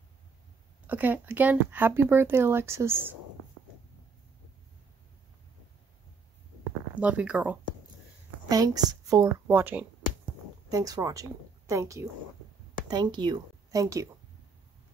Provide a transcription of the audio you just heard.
Okay, again, happy birthday, Alexis. Love you, girl. Thanks for watching. Thanks for watching. Thank you. Thank you. Thank you.